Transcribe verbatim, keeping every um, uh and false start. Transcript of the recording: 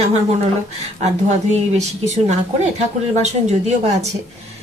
আমার মনে হলো আর ধোয়াধুয়ি বেশি কিছু না করে, ঠাকুরের বাসন যদিও বা আছে।